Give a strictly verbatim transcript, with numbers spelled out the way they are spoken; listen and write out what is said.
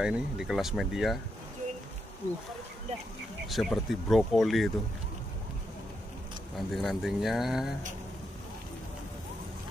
Ini di kelas media. Uh, seperti brokoli itu. Ranting-rantingnya.